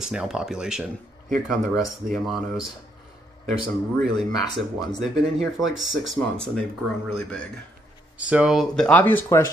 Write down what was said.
Snail population. Here come the rest of the Amanos. There's some really massive ones. They've been in here for like 6 months and they've grown really big. So the obvious question